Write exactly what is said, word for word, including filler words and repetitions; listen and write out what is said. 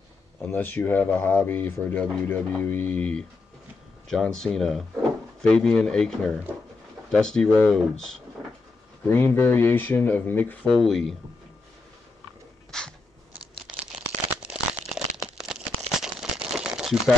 Unless you have a hobby for W W E. John Cena, Fabian Aichner, Dusty Rhodes, green variation of Mick Foley. Two